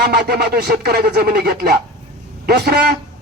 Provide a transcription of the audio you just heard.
माध्यमातून शेतकऱ्याच्या जमिनी घेतल्या. दुसरं.